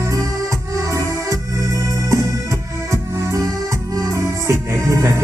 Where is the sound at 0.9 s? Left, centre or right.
Right.